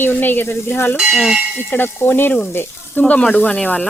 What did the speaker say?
ఉన్నాయి కదా విగ్రహాలు. ఇక్కడ కోనేరు ఉండే, తుంగమడుగు అనేవాళ్ళం.